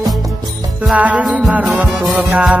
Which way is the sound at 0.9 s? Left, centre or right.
Centre.